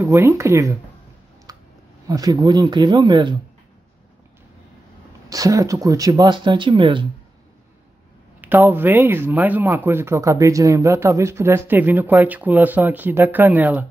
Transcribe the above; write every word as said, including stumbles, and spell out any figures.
Figura incrível. Uma figura incrível mesmo. Certo? Curti bastante mesmo. Talvez, mais uma coisa que eu acabei de lembrar, talvez pudesse ter vindo com a articulação aqui da canela.